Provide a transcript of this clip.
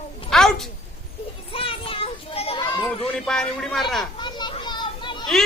Out. दोन्ही पायाने उडी मार ना.